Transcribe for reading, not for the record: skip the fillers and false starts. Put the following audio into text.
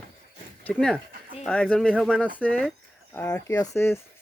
ঠিক না? আর একজন মেহমান আছে, আর কি আছে?